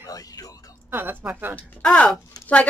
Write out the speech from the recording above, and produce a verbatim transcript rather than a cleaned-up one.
Oh, that's my phone. Oh, so I got.